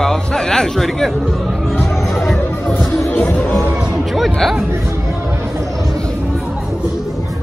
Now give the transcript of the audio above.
That was really good. Enjoyed that.